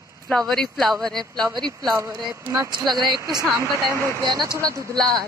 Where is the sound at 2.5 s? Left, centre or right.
Right.